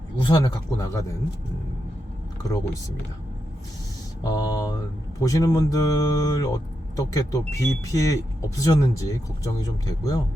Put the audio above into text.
우산을 갖고 나가는 그러고 있습니다. 보시는 분들 어떻게 또 비 피해 없으셨는지 걱정이 좀 되고요.